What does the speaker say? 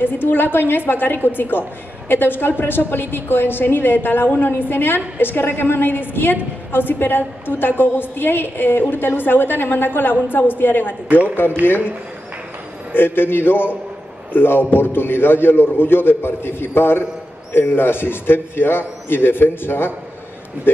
Ez ditugulako inoiz bakarrik utziko. Eta euskal preso politikoen senide eta lagunon izenean eskerrak eman nahi dizkiet auziperatutako guztiei urte luze hauetan emandako laguntza guztiarengatik. Yo también he tenido la oportunidad y el orgullo de participar en la asistencia y defensa.